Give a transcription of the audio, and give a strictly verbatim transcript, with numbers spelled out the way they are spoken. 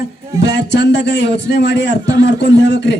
ಬ್ಯಾ- ಚಂದಾಗ ಯೋಚನೆ ಮಾಡಿ ಅರ್ಥ ಮಾಡ್ಕೊಂಡ್ ಹೇಳ್ಬೇಕ್ರಿ.